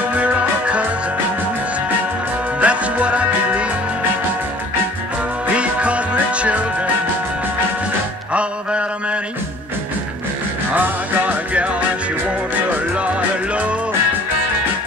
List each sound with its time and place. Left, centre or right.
0.1 s music: right
2.6 s music: right
5.5 s music: right
8.3 s mantra: right
10.7 s music: right